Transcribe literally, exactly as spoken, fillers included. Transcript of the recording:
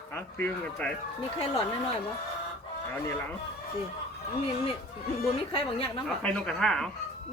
เอาตื้มกันไป มีใครหลอนหน่อยๆบ่ เอานี่แล้ว สิมีมีบ่มีใครบางอย่างนำบ่ เอาไข่นกกระทาเอา